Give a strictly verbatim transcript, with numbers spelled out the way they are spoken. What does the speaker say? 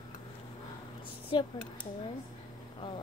Super cool. All